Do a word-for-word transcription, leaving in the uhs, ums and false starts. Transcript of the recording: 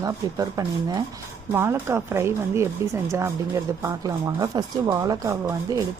தான் ப்ரிப்பேர் பண்ணியிருந்தேன். வாழைக்காய் ஃப்ரை வந்து எப்படி செஞ்சேன் அப்படிங்கிறது பார்க்கலாம் வாங்க. ஃபஸ்ட்டு வாழைக்காவை வந்து எடுத்து.